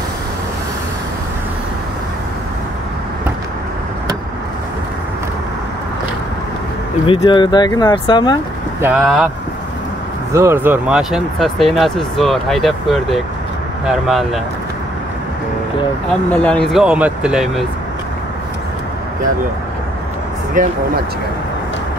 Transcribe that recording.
Videodagi narsami? Да. Zo'r, zo'r. Mashin состояние si zo'r. Haydab ko'rdik. Нормально. Hammalaringizga omad tilaymiz. Gap yo'q. Sizga ham omad, jigar.